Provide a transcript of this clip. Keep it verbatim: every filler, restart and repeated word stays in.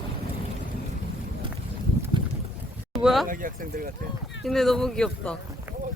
뭐야? 학생들 같아. 얘네 너무 귀엽다.